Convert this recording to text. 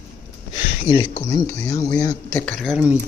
Y les comento, ya voy a descargar mi